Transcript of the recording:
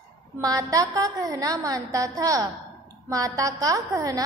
माता का कहना मानता था। माता का कहना।